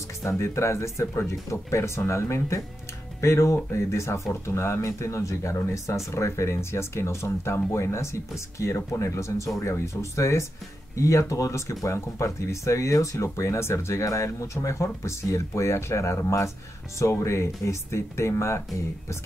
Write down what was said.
Que están detrás de este proyecto personalmente, pero desafortunadamente nos llegaron estas referencias que no son tan buenas y pues quiero ponerlos en sobreaviso a ustedes y a todos los que puedan compartir este video. Si lo pueden hacer llegar a él mucho mejor, pues si él puede aclarar más sobre este tema, pues.